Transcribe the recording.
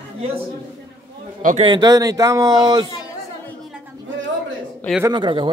Ok, entonces necesitamos... Yo no creo que juegue.